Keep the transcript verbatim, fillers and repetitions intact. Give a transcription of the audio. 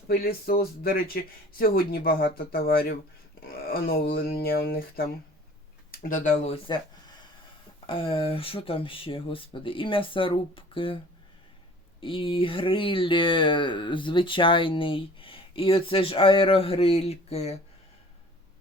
Пилісос, до речі, сьогодні багато товарів, е, оновлення у них там додалося. Е, що там ще, господи? І м'ясорубки, і гриль е, звичайний, і оце ж аерогрильки.